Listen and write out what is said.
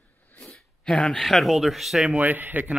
And head holder, same way. It can